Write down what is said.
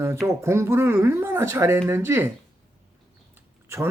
저 공부를 얼마나 잘했는지.